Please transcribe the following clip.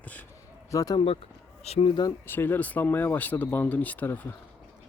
Zaten bak şimdiden şeyler ıslanmaya başladı, bandın iç tarafı.